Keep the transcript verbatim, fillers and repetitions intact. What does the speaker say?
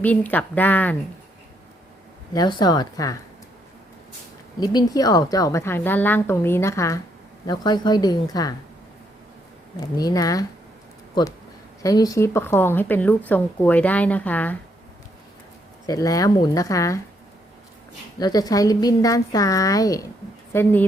บิ้นกลับด้าน แล้วสอดค่ะ ริบบิ้นที่ออกจะออกมาทางด้านล่างตรงนี้นะคะ แล้วค่อยๆดึงค่ะ แบบนี้นะ กดใช้นิ้วชี้ประคองให้เป็นรูปทรงกลวยได้นะคะ เสร็จแล้วหมุนนะคะ เราจะใช้ริบบิ้นด้านซ้าย เส้นนี้